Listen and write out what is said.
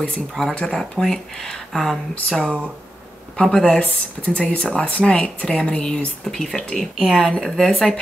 Wasting product at that point. So pump of this, but since I used it last night, today I'm gonna use the P50. And this I